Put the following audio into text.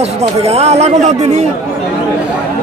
থেকে লাগল দিনই।